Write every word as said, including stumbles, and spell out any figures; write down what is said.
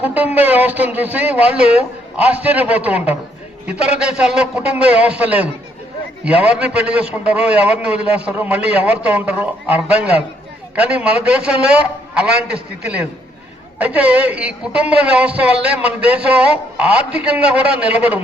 కుటుంబ వ్యవస్థను చూసి వాళ్ళు ఆశ్చర్యపోతూ ఉంటారు. ఇతర దేశాల్లో కుటుంబ వ్యవస్థ లేదు. ఎవరిని పెళ్లి చేసుకుంటారో, ఎవరిని వదిలేస్తారో, మళ్ళీ ఎవరితో ఉంటారో అర్థం కాదు. కానీ మన దేశంలో అలాంటి స్థితి లేదు. అయితే ఈ కుటుంబ వ్యవస్థ వల్లే మన దేశం ఆర్థికంగా కూడా నిలబడి ఉంది.